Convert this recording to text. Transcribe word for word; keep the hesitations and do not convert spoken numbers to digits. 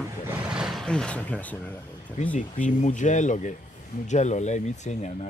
Penso che sia nella lettera. Quindi qui in Mugello, che Mugello lei mi insegna, è una